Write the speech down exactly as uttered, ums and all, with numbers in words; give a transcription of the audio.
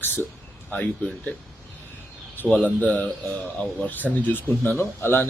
ఆగిపోయి ఉంటే, సో వాళ్ళందరూ ఆ వర్క్స్ అన్ని చూసుకుంటున్నాను. అలానే.